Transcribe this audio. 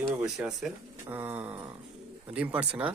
ডিমে বসে আছে। ডিম পারছে না?